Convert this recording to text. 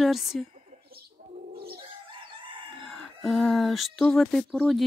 Джерси. Что в этой породе?